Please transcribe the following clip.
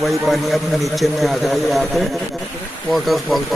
वही पानी अब नीचे में आ रहा है यहाँ पे वाटरफॉल।